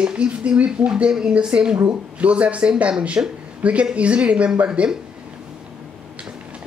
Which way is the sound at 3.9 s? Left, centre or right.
Right.